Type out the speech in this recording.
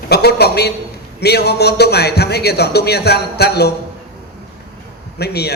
บางคนบอกมีฮอร์โมนตัวใหม่ทำให้เกสรตัวเมียสั้นลง ไม่มี